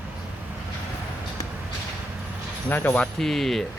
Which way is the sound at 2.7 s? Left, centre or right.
Left.